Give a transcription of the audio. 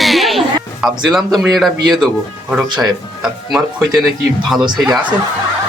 ভাবছিলাম তো মেয়েটা বিয়ে দেবো ঘটক সাহেব, তা তোমার খইতে নাকি ভালো ছেলে আছে?